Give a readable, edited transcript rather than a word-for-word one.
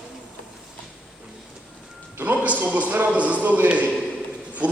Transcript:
Тернопільська обласна рада заздалегідь.